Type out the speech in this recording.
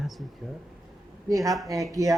สีเขียว นี่ครับแอร์เกียร์